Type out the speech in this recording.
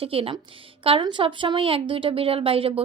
কিনা, কারণ সবসময় এক দুইটা বিড়াল বাইরে।